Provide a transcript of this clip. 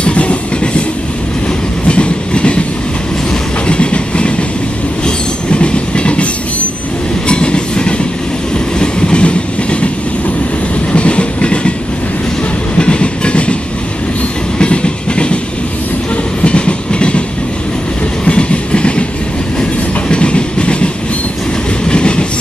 (no speech)